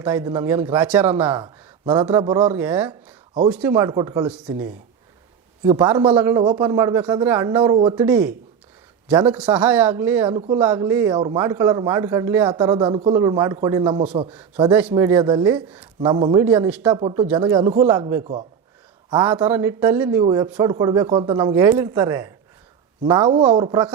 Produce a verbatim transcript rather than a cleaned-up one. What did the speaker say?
ಇದ್ದೀನಿ. ನನಗೇನು ಗ್ರಾಚಾರನ, ನನ್ನ ಹತ್ರ ಬರೋರಿಗೆ ಔಷಧಿ ಮಾಡಿಕೊಟ್ಟು ಕಳಿಸ್ತೀನಿ. ಈಗ ಫಾರ್ಮುಲಾಗಳನ್ನ ಓಪನ್ ಮಾಡಬೇಕಂದ್ರೆ ಅಣ್ಣವರು ಒತ್ತಡಿ, ಜನಕ್ಕೆ ಸಹಾಯ ಆಗಲಿ, ಅನುಕೂಲ ಆಗಲಿ, ಅವ್ರು ಮಾಡ್ಕೊಳ್ಳೋರು ಮಾಡ್ಕೊಳ್ಳಿ, ಆ ಥರದ ಅನುಕೂಲಗಳು ಮಾಡಿಕೊಡಿ. ನಮ್ಮ ಸ್ವ ಸ್ವದೇಶ್ ಮೀಡಿಯಾದಲ್ಲಿ ನಮ್ಮ ಮೀಡಿಯಾನ ಇಷ್ಟಪಟ್ಟು ಜನಕ್ಕೆ ಅನುಕೂಲ ಆಗಬೇಕು, ಆ ಥರ ನಿಟ್ಟಲ್ಲಿ ನೀವು ಎಪಿಸೋಡ್ ಕೊಡಬೇಕು ಅಂತ ನಮ್ಗೆ ಹೇಳಿರ್ತಾರೆ. ನಾವು ಅವ್ರ ಪ್ರಕಾರ.